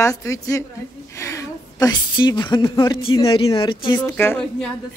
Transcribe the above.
Здравствуйте. Спасибо, ну, Артина, Арина, артистка. Хорошего дня, до.